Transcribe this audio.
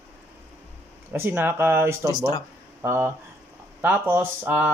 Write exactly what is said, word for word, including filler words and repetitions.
Kasi nakaka-istorbo. Distract. Ah, tapos, ah,